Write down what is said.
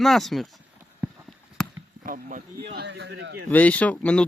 Насмерть. Вийшов, минут.